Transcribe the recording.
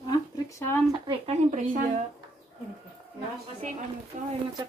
Ah, periksaan. Reka sing periksa. Iya. Nah, apa sih? Anu, ngecek.